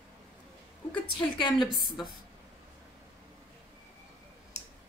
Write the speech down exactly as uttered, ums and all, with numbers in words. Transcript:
وكتحل كاملة بالصدف.